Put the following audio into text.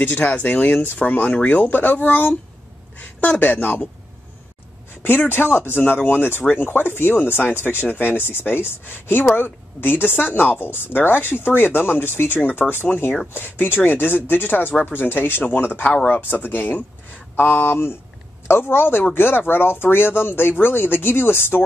Digitized aliens from Unreal, but overall, not a bad novel. Peter Telep is another one that's written quite a few in the science fiction and fantasy space. He wrote the Descent novels. There are actually three of them. I'm just featuring the first one here, featuring a digitized representation of one of the power-ups of the game. Overall, they were good. I've read all three of them. They give you a story.